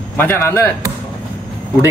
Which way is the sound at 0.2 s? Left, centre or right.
Left.